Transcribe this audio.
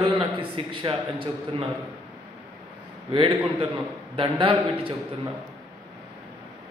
కరోనాకి శిక్ష అని చెప్తున్నారు. వేడుకుంటున్నాం, దండాలు పెట్టి చెప్తున్నాం.